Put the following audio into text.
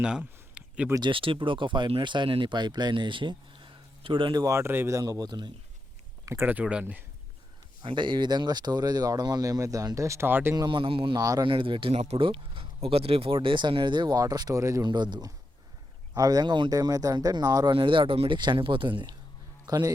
ఇప్పుడు జస్ట్ ఇప్పుడు ఒక 5 మినిట్స్ అయినా ఈ పైప్ లైన్ వేసి చూడండి వాటర్ ఏ విధంగా పోతున్నాయి. ఇక్కడ చూడండి, అంటే ఈ విధంగా స్టోరేజ్ కావడం వల్ల ఏమవుతుంది అంటే స్టార్టింగ్లో మనము నారు అనేది పెట్టినప్పుడు ఒక 3-4 డేస్ అనేది వాటర్ స్టోరేజ్ ఉండొద్దు. ఆ విధంగా ఉంటే ఏమవుతుందంటే నారు అనేది ఆటోమేటిక్ చనిపోతుంది. కానీ.